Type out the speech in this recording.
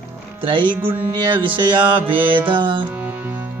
Traigunya Vishaya Veda.